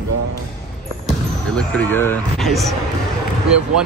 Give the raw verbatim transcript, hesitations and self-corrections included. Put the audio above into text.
They look pretty good. Guys, we have one.